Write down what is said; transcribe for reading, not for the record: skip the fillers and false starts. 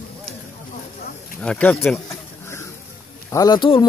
يا كابتن على طول.